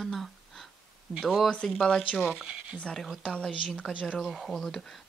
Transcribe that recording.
Досить балачок, зареготала жінка джерело холоду.